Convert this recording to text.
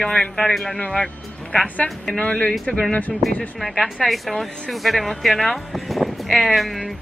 Van a entrar en la nueva casa. No lo he visto, pero no es un piso, es una casa y estamos súper emocionados.